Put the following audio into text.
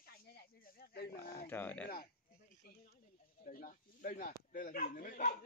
Đây này, trời đẹp. Đây là nhìn thấy mấy.